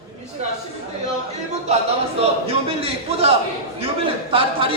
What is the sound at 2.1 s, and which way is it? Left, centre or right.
A man's voice, right.